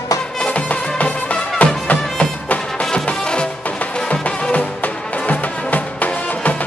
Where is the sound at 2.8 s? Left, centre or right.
Left.